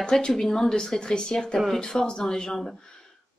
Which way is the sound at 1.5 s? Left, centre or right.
Centre.